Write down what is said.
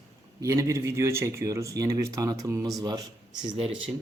Yeni bir video çekiyoruz. Yeni bir tanıtımımız var sizler için.